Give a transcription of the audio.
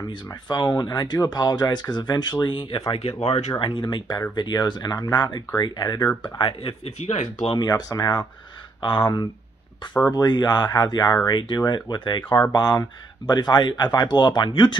I'm using my phone, and I do apologize because eventually, if I get larger, I need to make better videos, and I'm not a great editor, but if you guys blow me up somehow, preferably have the IRA do it with a car bomb, but if I blow up on YouTube,